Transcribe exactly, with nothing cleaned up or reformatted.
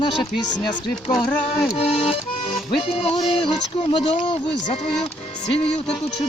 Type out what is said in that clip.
Наша пісня, скрипко, грай, вип'ємо горілочку медову за твою сім'ю таку чудову.